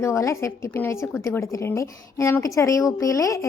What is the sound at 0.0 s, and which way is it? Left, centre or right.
A woman's voice, left.